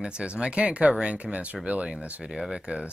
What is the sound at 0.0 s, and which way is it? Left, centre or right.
Speech, centre.